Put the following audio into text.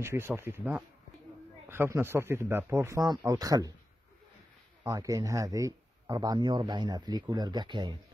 شوي sortie de bain خوتنا، sortie de bain pour femme أو دخل. كاين هذه 440 الف، les couleurs كاع كاين.